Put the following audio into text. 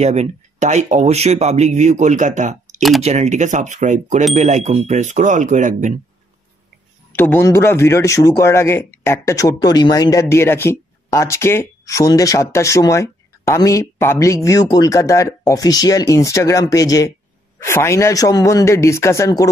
যাবেন। তাই অবশ্যই পাবলিক ভিউ কলকাতা এই চ্যানেলটিকে সাবস্ক্রাইব করে bell icon press করে অল করে রাখবেন। তো বন্ধুরা, ভিডিওটি শুরু করার আগে একটা ছোট্ট রিমাইন্ডার দিয়ে রাখি। আজকে সন্ধ্যে 7টার সময় আমি পাবলিক ভিউ কলকাতার অফিসিয়াল ইনস্টাগ্রাম পেজে ফাইনাল সম্বন্ধে ডিসকাশন করব।